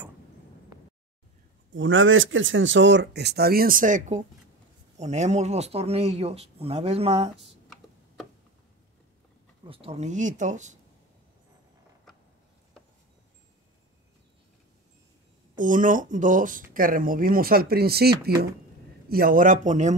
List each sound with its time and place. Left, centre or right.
1.7 s speech: right
9.7 s speech: right
15.6 s speech: right